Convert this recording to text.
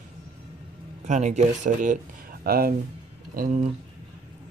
Kind of guess at it. And.